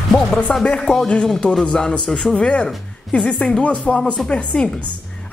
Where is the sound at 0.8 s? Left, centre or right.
Centre.